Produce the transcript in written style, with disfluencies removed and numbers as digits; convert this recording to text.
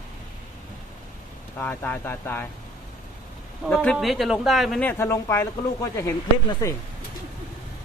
ตายตายตายตาย แล้วคลิปนี้จะลงได้ไหมเนี่ย ถ้าลงไปแล้วก็ลูกก็จะเห็นคลิปนะสิ